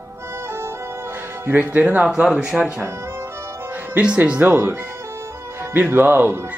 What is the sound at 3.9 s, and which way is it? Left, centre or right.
Music, centre.